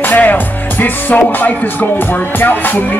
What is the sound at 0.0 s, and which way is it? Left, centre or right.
Speech, left.